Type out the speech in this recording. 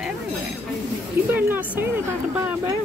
Everywhere. You better not say that about the Bible.